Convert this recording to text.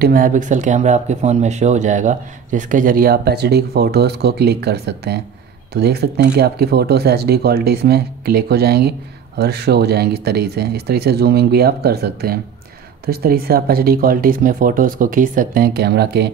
Megapixel camera आपके phone में show हो जाएगा, जिसके ज़रिए आप HD photos को क्लिक कर सकते हैं। तो देख सकते हैं कि आपकी photos HD quality इसमें क्लिक हो जाएंगी और शो हो जाएंगी इस तरीके से। इस तरीके से जूमिंग भी आप कर सकते हैं। तो इस तरीके से आप HD quality इसमें फ़ोटोज़ को खींच सकते हैं कैमरा के।